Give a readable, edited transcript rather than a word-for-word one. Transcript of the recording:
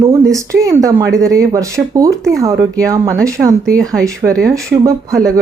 ನಿಷ್ಠೆಯಿಂದ ಮಾಡಿದರೆ ವರ್ಷಪೂರ್ತಿ ಆರೋಗ್ಯ, ಮನಃಶಾಂತಿ, ಐಶ್ವರ್ಯ, ಶುಭ ಫಲಗಳು.